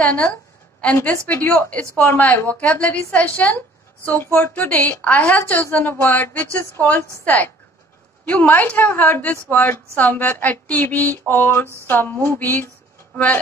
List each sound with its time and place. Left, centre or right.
0.0 s a woman's voice: centre